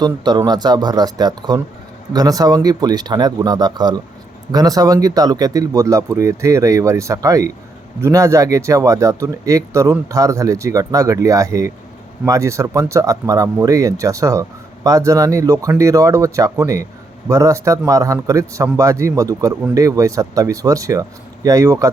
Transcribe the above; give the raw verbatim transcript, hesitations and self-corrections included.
तरुणाचा भर रस्त्यात खून, घनसावंगी पोलीस ठाण्यात गुन्हा दाखल. घनसावंगी तालुक्यातील बोदलापूर येथे रविवारी सकाळी जुन्या जागेच्या वादातून एक तरुण ठार झाल्याची घटना घडली आहे. माजी सरपंच आत्माराम मोरे यांच्यासह पाच जणांनी लोखंडी रॉड व चाकूने भररस्त्यात मारहाण करीत संभाजी मधुकर उंडे, वय सत्तावीस वर्ष, या युवकाचा.